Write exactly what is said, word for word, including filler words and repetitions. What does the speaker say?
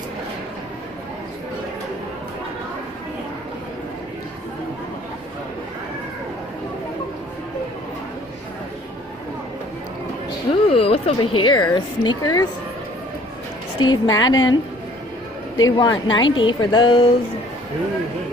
Ooh, what's over here? Sneakers? Steve Madden. They want ninety for those.